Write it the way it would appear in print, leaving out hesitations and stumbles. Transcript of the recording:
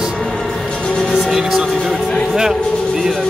Dat is het enige wat hij doet. Ja. Die.